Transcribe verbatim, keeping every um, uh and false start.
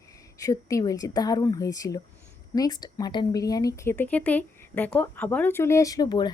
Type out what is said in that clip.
সত্যি বলছি, দারুণ হয়েছিল। নেক্সট মাটন বিরিয়ানি খেতে খেতে দেখো আবারও চলে আসলো বোরহানি।